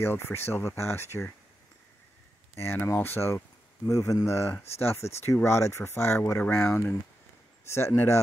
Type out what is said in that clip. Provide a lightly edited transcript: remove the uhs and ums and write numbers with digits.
For silvopasture. And I'm also moving the stuff that's too rotted for firewood around and setting it up.